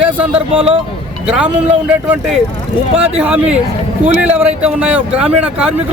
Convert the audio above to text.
అదే సందర్భంలో గ్రామంలో ఉండేటువంటి ఉపాధి హామీ కూలీలు ఎవరైతే ఉన్నాయో గ్రామీణ కార్మికులు.